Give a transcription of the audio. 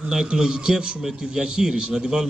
Να εκλογικεύσουμε τη διαχείριση, να τη βάλουμε.